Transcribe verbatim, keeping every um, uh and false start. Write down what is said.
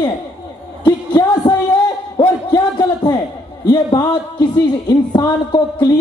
है कि क्या सही है और क्या गलत है, ये बात किसी इंसान को क्लियर।